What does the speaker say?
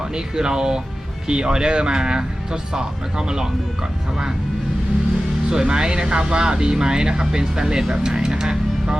นี่คือเรา pre-order มาทดสอบแล้วก็มาลองดูก่อนครับว่า สวยไหมนะครับว่าดีไหมนะครับเป็นสแตนเลสแบบไหนนะฮะก็